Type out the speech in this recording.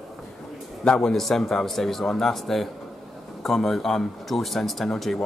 That one is 7000 series one. That's the Como DualSense Technology one.